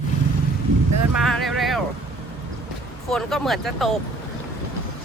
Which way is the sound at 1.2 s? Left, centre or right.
Centre.